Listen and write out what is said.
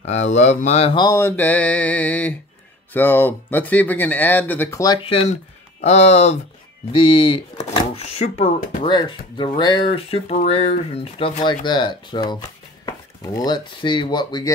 I love my holiday. So let's see if we can add to the collection of the super rares, the rare, super rares, and stuff like that. So let's see what we get.